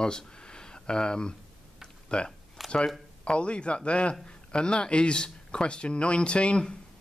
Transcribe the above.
There. So I'll leave that there, and that is question 19.